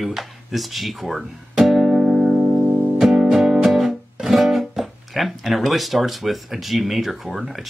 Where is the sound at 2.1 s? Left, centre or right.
Centre.